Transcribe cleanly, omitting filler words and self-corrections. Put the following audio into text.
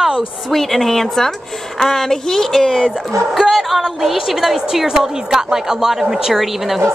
Sweet and handsome. He is good on a leash, even though he's 2 years old. He's got like a lot of maturity, even though he's